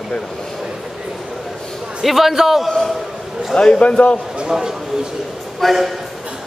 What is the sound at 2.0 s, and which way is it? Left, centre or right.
Speech, centre.